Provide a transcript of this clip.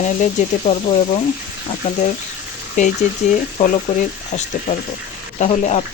চ্যানেলে যেতে পারবো এবং আপনাদের পেজে যেয়ে ফলো করে আসতে পারবো। তাহলে।